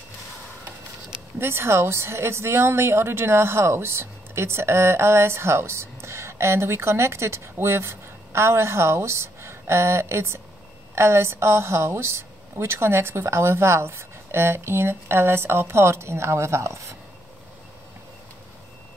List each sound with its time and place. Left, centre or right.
1.4 s speech: right